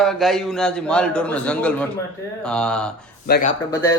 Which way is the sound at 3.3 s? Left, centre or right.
Left.